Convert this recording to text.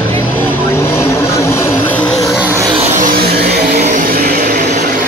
(no speech)